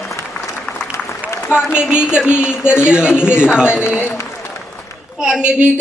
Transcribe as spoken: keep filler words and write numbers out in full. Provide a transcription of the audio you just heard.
ख्वाब में भी कभी दरिया नहीं देखा मैंने, ख्वाब में भी।